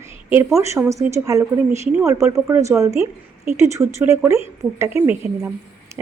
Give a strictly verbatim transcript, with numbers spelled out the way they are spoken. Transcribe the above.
এরপর সমস্ত কিছু ভালো করে মিশিয়ে নিয়ে অল্প অল্প করে জল দিয়ে একটু ঝুরঝুরে করে পুরটাকে মেখে নিলাম।